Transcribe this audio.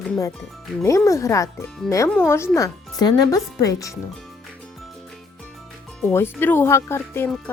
Предмети. Ними грати не можна. Це небезпечно. Ось друга картинка.